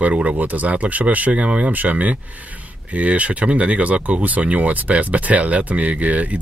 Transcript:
Per óra volt az átlagsebességem, ami nem semmi, és hogyha minden igaz, akkor 28 percbe tellett, míg.